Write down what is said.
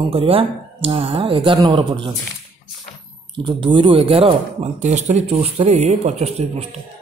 କରିବା ନା 11 ନମ୍ବର ପର୍ଯ୍ୟନ୍ତ, ଯେଉଁ 2ରୁ 11 ମାନେ 73, 74, 75 ପୃଷ୍ଠା।